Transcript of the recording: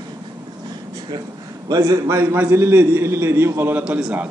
Mas ele leria o valor atualizado.